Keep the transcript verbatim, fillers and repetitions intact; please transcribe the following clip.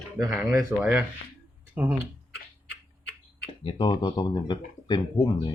เดี๋ยวหางเลยสวยอ่ะ เนี่ยโตโตโตมันจะเป็นพุ่มเลย